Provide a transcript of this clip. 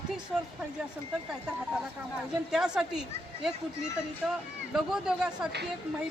आर्थिक सोर्स पाहिजे असेल तर काहीतरी हाताला काम पाहिजे आणि त्यासाठी एक कुठली तरी इथं लघुउद्योगासाठी एक माहिती.